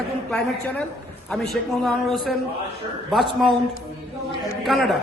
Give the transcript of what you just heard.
থাকুন climate channel. আমি Sheikh Mohammad Anwar Hossain, বার্চমাউন্ট, Canada.